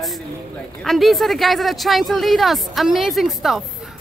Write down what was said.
And these are the guys that are trying to lead us. Amazing stuff.